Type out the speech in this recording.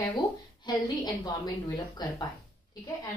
है वो healthy environment develop कर पाए, ठीक है।